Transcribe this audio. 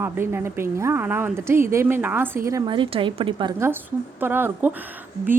அப்படின்னு நினைப்பீங்க. ஆனால் வந்துட்டு இதேமாரி நான் செய்கிற மாதிரி ட்ரை பண்ணி பாருங்கள், சூப்பராக இருக்கும்.